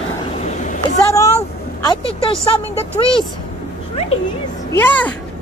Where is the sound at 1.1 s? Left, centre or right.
Centre.